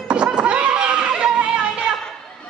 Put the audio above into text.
안 돼요, 안 돼요.